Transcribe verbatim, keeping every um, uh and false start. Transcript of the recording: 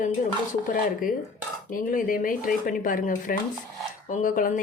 வந்து ரொம்ப சூப்பராக இருக்குது. நீங்களும் இதேமாதிரி ட்ரை பண்ணி பாருங்கள் ஃப்ரெண்ட்ஸ். உங்கள் குழந்தைங்க.